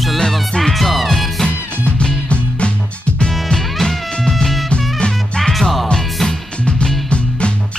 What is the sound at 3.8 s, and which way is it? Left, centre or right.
Music, centre.